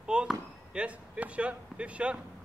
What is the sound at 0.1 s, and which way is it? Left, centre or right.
Speech, centre.